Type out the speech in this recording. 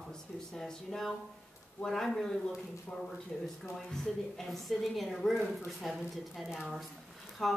Office who says, you know, what I'm really looking forward to is going sitting in a room for 7 to 10 hours,